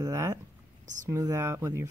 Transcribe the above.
That. Smooth out with your